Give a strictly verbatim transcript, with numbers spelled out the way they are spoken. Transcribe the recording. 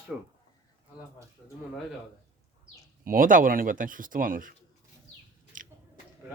মনে তো আবার আনিবা, তাই সুস্থ মানুষ।